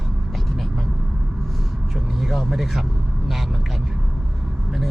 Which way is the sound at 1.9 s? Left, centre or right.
Centre.